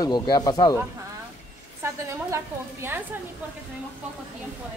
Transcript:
Algo que ha pasado. Ajá. O sea, tenemos la confianza ni porque tenemos poco tiempo de